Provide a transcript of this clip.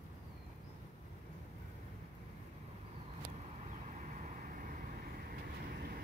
(no speech)